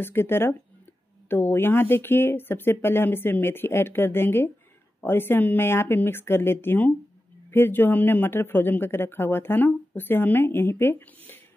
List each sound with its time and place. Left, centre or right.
0.0 s speech: left